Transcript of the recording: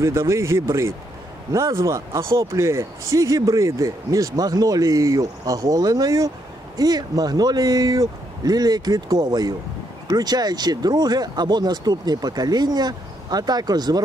Видовий гібрид. Назва охоплює всі гібриди між магнолією оголеною і магнолією лілієквітковою, включаючи друге або наступні покоління, а також.